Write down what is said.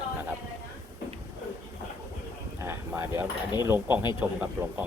นะครับ มาเดี๋ยวอันนี้ลงกล้องให้ชมครับลงกล้อง